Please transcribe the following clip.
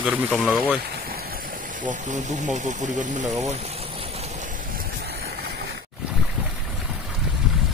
गर्मी कम लगा भाई, वक्त में धूप में तो पूरी गर्मी लगा भाई।